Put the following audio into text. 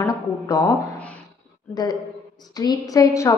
கூட்டம். இந்த street side.